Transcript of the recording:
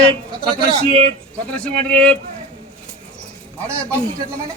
1701, 1700 Mandre.